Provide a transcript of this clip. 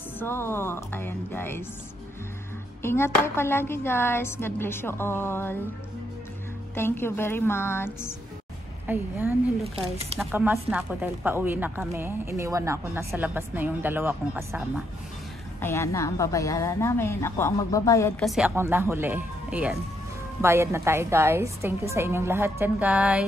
So, ayan guys. Ingat tayo palagi, guys. God bless you all. Thank you very much. Ayan, hello guys. Nakamask na ako dahil pauwi na kami. Iniwan na ako, nasa labas na yung dalawa kong kasama. Ayan na ang babayaran namin. Ako ang magbabayad kasi ako nahuli. Ayan. Bayad na tayo, guys. Thank you sa inyong lahat dyan, guys.